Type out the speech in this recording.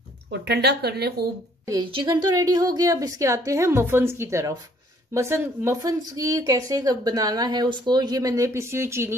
और ठंडा कर लें खूब। ये चिकन तो रेडी हो गया। अब इसके आते हैं मफिन्स की तरफ। मफिन्स की कैसे बनाना है उसको, ये मैंने पिसी हुई चीनी।